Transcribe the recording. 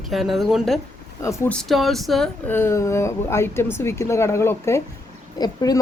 അതുകൊണ്ട് food stalls, items വിൽക്കുന്ന കടകളൊക്കെ എപ്പോഴും.